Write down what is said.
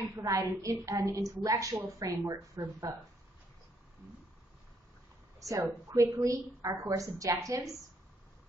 And provide an intellectual framework for both. So quickly, our course objectives.